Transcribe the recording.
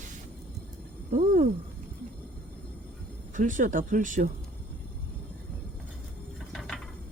오, 불쇼다, 불쇼.